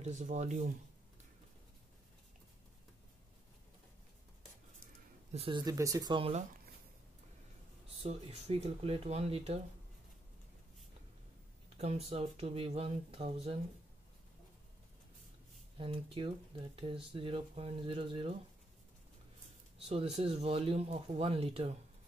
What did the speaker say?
That is volume. This is the basic formula. So if we calculate 1 liter, it comes out to be 1000 n cube, that is 0.00. So this is volume of 1 liter.